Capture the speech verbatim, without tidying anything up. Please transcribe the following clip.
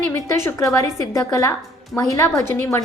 निमित्त शुक्रवारी सिद्धकला महिला भजनी मंडळ.